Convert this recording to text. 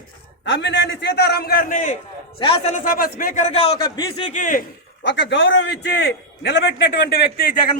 తమ్మినేని సీతారాం గారిని శాసనసభ స్పీకర్ గా ఒక బీసీకి ఒక గౌరవం ఇచ్చి నిలబెట్టినటువంటి వ్యక్తి జగన్.